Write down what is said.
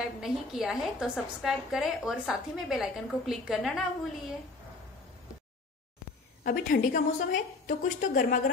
नहीं किया है तो सब्सक्राइब करें और साथ ही में बेल आइकन को क्लिक करना ना भूलिए। अभी ठंडी का मौसम है तो कुछ तो गर्मा गर्म।